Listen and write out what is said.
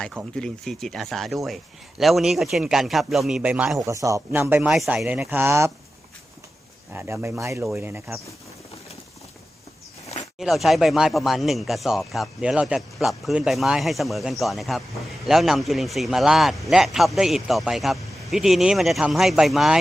ของจุลินทรีย์จิตอาสาด้วย แล้ววันนี้ก็เช่นกันครับ เรามีใบไม้6กระสอบนำใบไม้ใส่เลยนะครับ นำใบไม้โรยเลยนะครับ นี่เราใช้ใบไม้ประมาณ 1 กระสอบครับ เดี๋ยวเราจะปรับพื้นใบไม้ให้เสมอกันก่อนนะครับ แล้วนำจุลินทรีย์มาราดและทับด้วยอิฐต่อไปครับ วิธีนี้มันจะทำให้ใบไม้